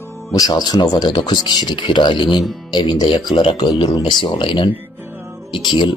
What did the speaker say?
Muş Altınova'da 9 kişilik bir ailenin evinde yakılarak öldürülmesi olayının 2 yıl